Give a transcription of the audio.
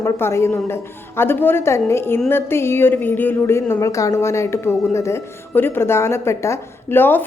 നമ്മൾ പറയുന്നുണ്ട്. അതുപോലെ തന്നെ ഇന്നത്തെ ഈ ഒരു വീഡിയോയിലൂടെയും നമ്മൾ കാണുവാനായിട്ട് പോകുന്നത് ഒരു പ്രധാനപ്പെട്ട ലോ ഓഫ്